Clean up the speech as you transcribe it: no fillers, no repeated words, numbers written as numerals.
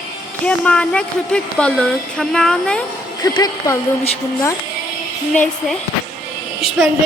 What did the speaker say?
Kemane köpek balığı. Kemane köpek balığıymış bunlar. Neyse. Hiç benzer.